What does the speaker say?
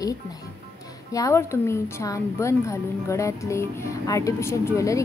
येत नाही. यावर तुम्ही छान बन घालून गळ्यातले आर्टिफिशियल ज्वेलरी.